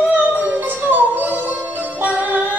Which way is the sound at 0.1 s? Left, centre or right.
Right.